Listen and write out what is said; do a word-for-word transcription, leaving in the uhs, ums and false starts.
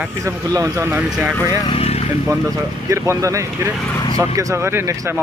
रातिसम्म खुल्ला हुन्छ भने हामी चाहिँ आएको यहाँ। अनि बन्द छ के अरे, बन्द नै के अरे सकिएछ अरे। Next time.